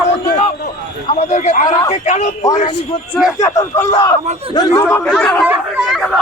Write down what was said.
আমাদেরকে তারা কেন পুলিশ নির্যাতন করলো? আমাদেরকে।